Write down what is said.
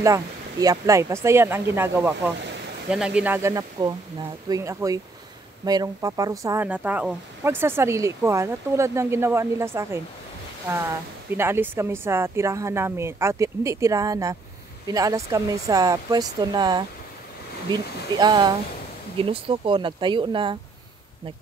Lang i-apply. Basta yan ang ginagawa ko. Yan ang ginaganap ko na tuwing ako'y mayroong paparusahan na tao. Pag sa sarili ko ha, tulad ng ginawa nila sa akin. Pinaalis kami sa tirahan namin. Hindi tirahan na. Pinaalis kami sa pwesto na ginusto ko, nagtayo na.